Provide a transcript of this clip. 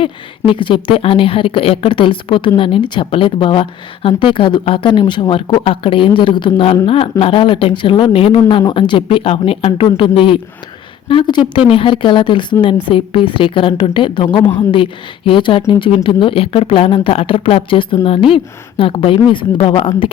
నీకు చెప్తే ఆ నిహారిక ఎక్కడ తెలిసిపోతుందని చెప్పలేదు బావా. అంతేకాదు ఆఖరి నిమిషం వరకు అక్కడ ఏం జరుగుతుందో అన్న నరాల టెన్షన్లో నేనున్నాను అని చెప్పి అవని అంటుంటుంది. నాకు చెప్తే నిహారిక ఎలా తెలుస్తుందని చెప్పి శ్రీకర్ అంటుంటే, దొంగ మొహంది ఏ చాట్ నుంచి వింటుందో, ఎక్కడ ప్లాన్ అంతా అటర్ ఫ్లాప్ చేస్తుందో అని నాకు భయం వేసింది బావా, అందుకే.